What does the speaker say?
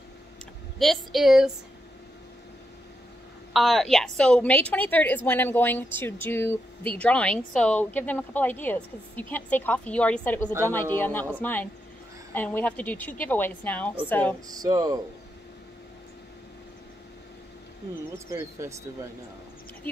This is, yeah, so May 23rd is when I'm going to do the drawing. So give them a couple ideas, because you can't say coffee. You already said it was a dumb idea, and that was mine. And we have to do 2 giveaways now. Okay, so, what's very festive right now?